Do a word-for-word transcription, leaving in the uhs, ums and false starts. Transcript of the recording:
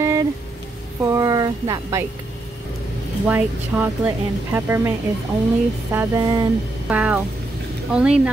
For that bike. White chocolate and peppermint is only seven. Wow. Only nine.